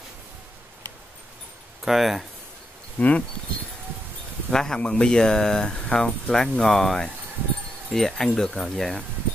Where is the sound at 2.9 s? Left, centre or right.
Left.